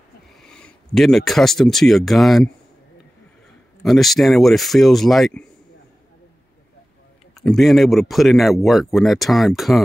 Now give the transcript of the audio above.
Getting accustomed to your gun, understanding what it feels like, and being able to put in that work when that time comes.